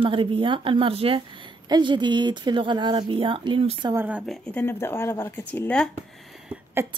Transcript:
المغربية، المرجع الجديد في اللغة العربية للمستوى الرابع. إذا نبدأ على بركة الله.